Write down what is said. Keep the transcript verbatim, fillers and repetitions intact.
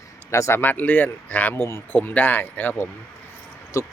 เราสามารถเลื่อนหามุมคมได้นะครับผม ทุก